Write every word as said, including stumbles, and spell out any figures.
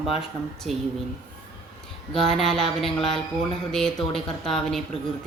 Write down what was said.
സംഭാഷണം ചെയ്യുവിൻ. ഗാനാലാപനങ്ങളാൽ പൂർണ്ണഹൃദയത്തോടെ കർത്താവിനെ പ്രകീർത്തിക്കുവിൻ.